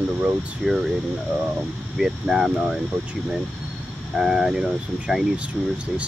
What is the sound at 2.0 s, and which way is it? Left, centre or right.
Speech, centre.